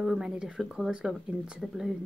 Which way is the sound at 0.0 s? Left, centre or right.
Centre.